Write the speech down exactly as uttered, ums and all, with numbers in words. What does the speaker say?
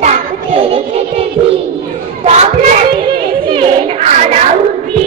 তেরে কেটে দিন, তবলা ছিলেন আলাউদ্দিন।